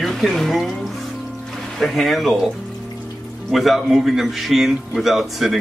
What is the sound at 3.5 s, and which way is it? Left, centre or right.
A man's voice, centre.